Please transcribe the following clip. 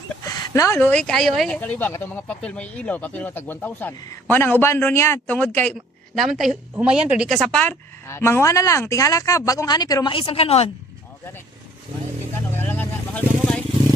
No, luoy kayo eh. Kalibang katong mga papel may ilaw, papel matag 1,000. Mo nang uban ron niya tungod kay naman tay humayan pero di ka sapar. Manguha na lang, tingala ka bagong ani pero mais ang kanon. Oh, gani. May kano kay alangan nga mahal man humay.